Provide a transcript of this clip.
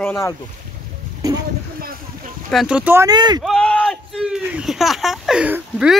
Ronaldo. Pentru Toni! Bine!